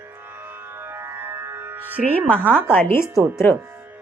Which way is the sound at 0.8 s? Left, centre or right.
Right.